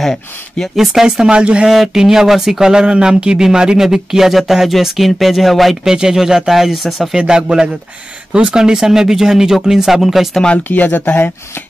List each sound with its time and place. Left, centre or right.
0.0 s speech: centre
0.7 s speech: centre
2.0 s speech: centre
3.8 s speech: centre
5.9 s speech: centre
7.0 s speech: centre
10.7 s speech: left